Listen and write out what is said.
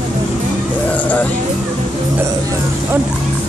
Und.